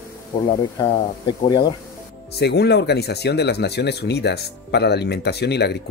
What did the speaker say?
Por la reja pecoreadora. Según la Organización de las Naciones Unidas para la Alimentación y la Agricultura,